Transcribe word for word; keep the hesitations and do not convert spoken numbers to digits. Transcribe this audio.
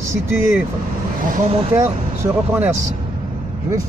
Situés en commentaire se reconnaissent. Je vais.